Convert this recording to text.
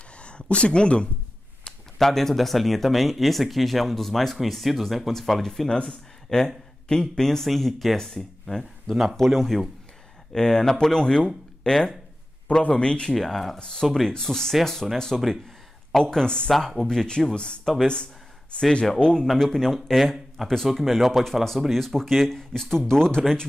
O segundo está dentro dessa linha também, esse aqui já é um dos mais conhecidos, né, quando se fala de finanças, é Quem Pensa Enriquece, né, do Napoleon Hill. Napoleon Hill é provavelmente sobre sucesso, né, sobre alcançar objetivos, talvez seja, ou na minha opinião é, a pessoa que melhor pode falar sobre isso, porque estudou durante